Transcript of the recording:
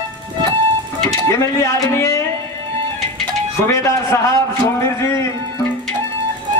ये मेरे लिए आदरणीय सूबेदार साहब सोमवीर जी।